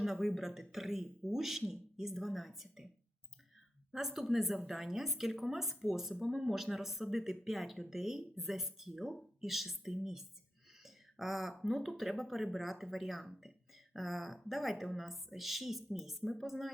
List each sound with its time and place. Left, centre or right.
0.0 s a woman's voice: centre
3.9 s a woman's voice: centre